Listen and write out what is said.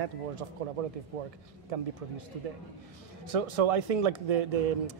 Networks of collaborative work can be produced today. So I think like the